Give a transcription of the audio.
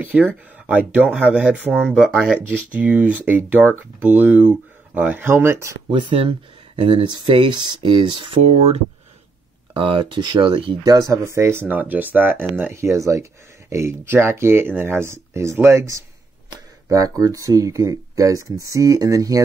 Here, I don't have a head for him, but I just use a dark blue helmet with him, and then his face is forward to show that he does have a face and not just that, and that he has like a jacket and then has his legs backwards so you guys can see, and then he